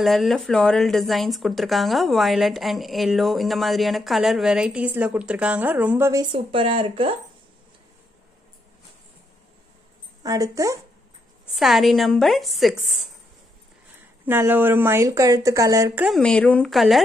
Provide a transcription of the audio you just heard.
கலரில் floral designs கொடுத்துருக்காங்க. Violet and yellow இந்த மாதிரியான கலர் வெரைட்டிஸில் கொடுத்துருக்காங்க. ரொம்பவே சூப்பராக இருக்குது. அடுத்து சாரீ நம்பர் 6. நல்ல ஒரு மயில் கழுத்து கலருக்கு மெரூன் கலர்.